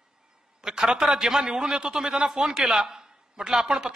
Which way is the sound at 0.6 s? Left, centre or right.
Right.